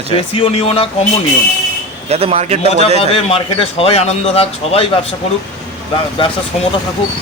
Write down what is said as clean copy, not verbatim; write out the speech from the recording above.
বেশিও নিও না, কমও নিও না, যাতে মার্কেটটা মজা পাবে, মার্কেটে সবাই আনন্দ থাক, সবাই ব্যবসা করুক, ব্যবসার ক্ষমতা থাকুক।